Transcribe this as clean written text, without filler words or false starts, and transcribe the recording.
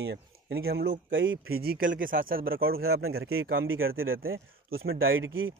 है। यानी कि हम लोग कई फिजिकल के साथ साथ वर्कआउट के साथ अपने घर के काम भी करते रहते हैं, तो उसमें डाइट की।